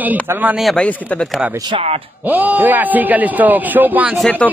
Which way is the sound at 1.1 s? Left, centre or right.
Centre.